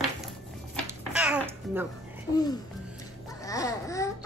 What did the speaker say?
No.